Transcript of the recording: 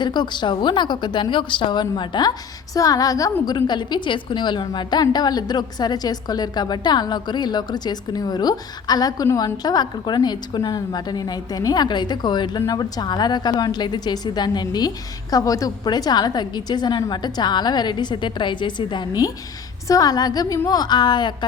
ఇద్దరికి ఒక స్టవ్, నాకు ఒకదానికి ఒక స్టవ్ అనమాట. సో అలాగా ముగ్గురం కలిపి చేసుకునేవాళ్ళం అనమాట. అంటే వాళ్ళిద్దరు ఒకసారి చేసుకోలేరు కాబట్టి వాళ్ళొకరు వీళ్ళొకరు చేసుకునేవారు. అలా కొన్ని వంటలు అక్కడ కూడా నేర్చుకున్నాను అనమాట నేనైతేనే. అక్కడైతే కోవిడ్లో ఉన్నప్పుడు చాలా రకాల వంటలు అయితే చేసేదాన్ని అండి. కాకపోతే ఇప్పుడే చాలా తగ్గించేసాను అనమాట. చాలా వెరైటీస్ అయితే ట్రై చేసేదాన్ని. సో అలాగా మేము ఆ యొక్క.